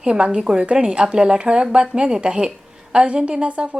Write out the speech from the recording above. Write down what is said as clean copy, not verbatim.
हेमांगी कुलकर्णी आपल्याला ठळक बातम्या देत आहे. अर्जेंटिनाचा.